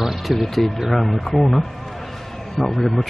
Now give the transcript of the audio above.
Activity around the corner. Not very much.